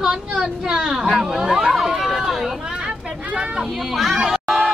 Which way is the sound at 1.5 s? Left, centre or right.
Centre.